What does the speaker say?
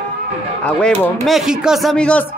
A huevo. México, amigos.